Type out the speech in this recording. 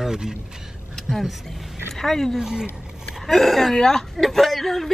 I understand. How you do this? How you turn it off? The button on the